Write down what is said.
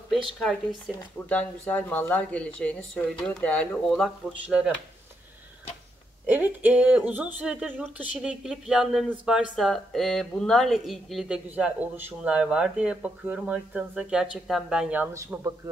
5 kardeşseniz buradan güzel mallar geleceğini söylüyor değerli Oğlak burçları. Evet, uzun süredir yurt dışı ile ilgili planlarınız varsa bunlarla ilgili de güzel oluşumlar var diye bakıyorum haritanıza. Gerçekten ben yanlış mı bakıyorum?